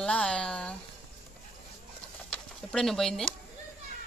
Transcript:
ఎప్పుడైనా పోయింది.